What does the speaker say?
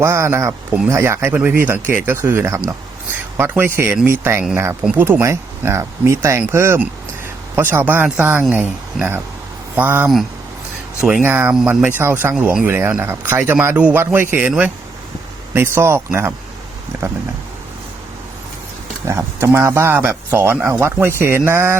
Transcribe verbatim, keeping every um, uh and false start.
ว่านะครับผมอยากให้เพื่อนๆพี่ๆสังเกตก็คือนะครับเนาะ วัดห้วยเขนมีแต่งนะครับ ผมพูดถูกไหมนะครับ มีแต่งเพิ่ม เพราะชาวบ้านสร้างไงนะครับ ความ สวยงามมันไม่เช่าช่างหลวงอยู่แล้วนะครับ ใครจะมาดูวัดห้วยเขนเว้ย ในซอกนะครับเดี๋ยวแป๊บนึงนะ นะครับ จะมาบ้าแบบสอนอ่ะวัดห้วยเขนนะ